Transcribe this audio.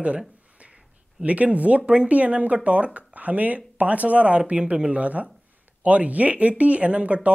करें, लेकिन वो 20 Nm का टॉर्क हमें 5000 RPM पे मिल रहा था और ये 80 Nm का।